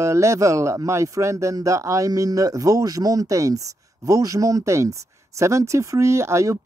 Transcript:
Level, my friend, and I'm in Vosges Mountains. Vosges Mountains. 73, I hope.